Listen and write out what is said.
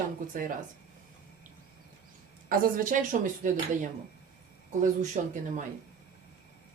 Цей раз. А зазвичай що ми сюди додаємо, коли згущенки немає?